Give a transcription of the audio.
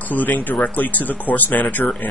Including directly to the course manager.